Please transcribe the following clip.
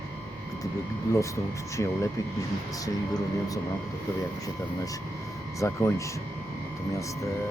Gdyby los to sprzyjał lepiej, gdybyśmy strzelili wyrównującą bramkę, to kto wie, jakby się ten mecz zakończył. Natomiast